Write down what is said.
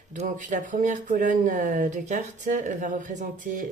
Donc la première colonne de cartes va représenter